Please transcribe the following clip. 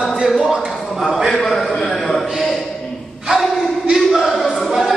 Amademo akava mu bantu. Mapepo yanatoka ndani ya watu. Hari imbaraga.